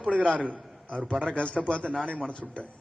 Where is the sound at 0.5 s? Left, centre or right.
Centre.